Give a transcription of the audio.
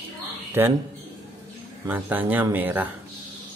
Dan matanya merah.